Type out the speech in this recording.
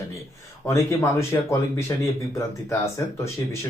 নিয়ে। অনেকে Malaysia calling visa নিয়ে বিভ্রান্তিতে আছেন, তো সেই বিষয়।